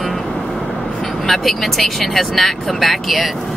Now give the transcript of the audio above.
My pigmentation has not come back yet.